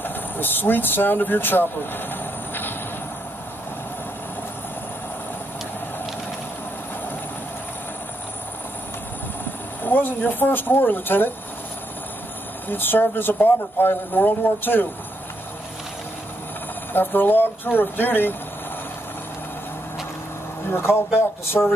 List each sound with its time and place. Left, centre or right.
0.0 s speech: left
9.8 s speech: left
12.6 s speech: left
16.9 s speech: left
20.7 s speech: left